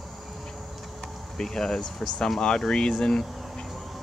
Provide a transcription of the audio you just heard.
Because for some odd reason,